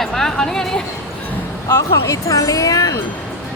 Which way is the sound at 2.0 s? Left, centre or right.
Left.